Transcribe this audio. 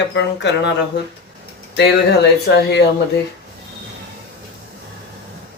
आपण करणार आहोत. तेल घालायचं आहे यामध्ये.